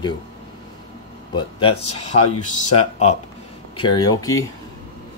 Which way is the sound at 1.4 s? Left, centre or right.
Centre.